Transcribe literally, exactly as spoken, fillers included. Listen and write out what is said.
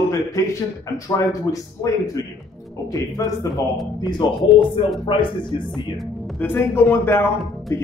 Bit patient. I'm trying to explain to you. Okay, first of all, these are wholesale prices you're seeing. This ain't going down to